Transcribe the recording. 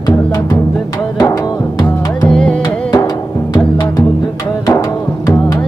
अल्लाह खुद फरमांदा। अल्लाह खुद फरमांदा।